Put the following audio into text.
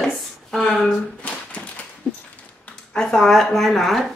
I thought, why not?